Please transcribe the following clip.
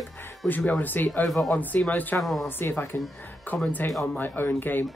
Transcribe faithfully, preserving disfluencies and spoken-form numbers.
Which you'll be able to see over on Simo's channel. And I'll see if I can commentate on my own game.